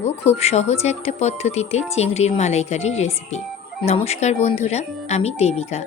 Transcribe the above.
খুব সহজ একটা পদ্ধতিতে চিংড়ির মালাইকারির রেসিপি। নমস্কার বন্ধুরা, আমি দেবিকা।